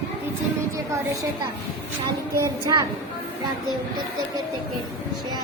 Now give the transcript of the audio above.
কিচিমিচি করে সেথা শালিকের ঝাঁক, রাতে উঠে থেকে থেকে সে।